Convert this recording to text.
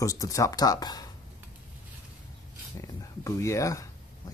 Goes to the top top. And booyah.